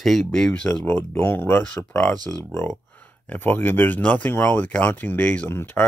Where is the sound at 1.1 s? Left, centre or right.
Left.